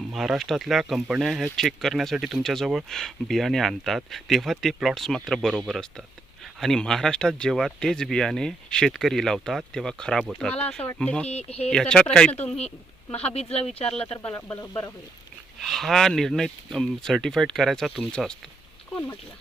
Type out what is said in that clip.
महाराष्ट्रातल्या कंपन्या ह्या चेक करण्यासाठी तुमच्याजवळ बियाणे आणतात तेव्हा ते प्लॉट्स मात्र बरोबर असतात आणि महाराष्ट्रात जेव्हा तेच बियाणे शेतकरी लावतात तेव्हा खराब होतात. मला असं वाटतं मग की हे जर याच्यात प्रश्न तुम्ही महाबीजला विचारलं तर बरं बरं होईल. हा निर्णय सर्टिफाईड करायचा तुमचा असतो. कोण म्हटलं?